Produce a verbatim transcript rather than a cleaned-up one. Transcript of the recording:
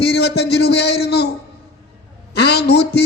ഇരുപത്തഞ്ച് രൂപയായിരുന്നു. ആ നൂറ്റി.